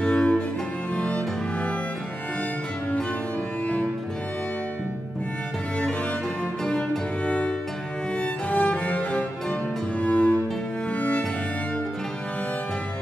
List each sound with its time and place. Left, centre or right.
0.0 s music: centre
6.6 s music: centre
7.2 s cello: centre
8.2 s music: centre